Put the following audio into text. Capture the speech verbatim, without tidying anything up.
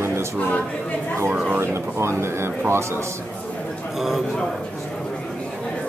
In this role or, or in the on the uh, process? Um,